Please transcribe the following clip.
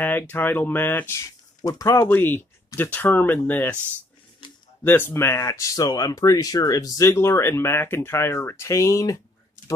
Tag title match would probably determine this match. So I'm pretty sure if Ziggler and McIntyre retain,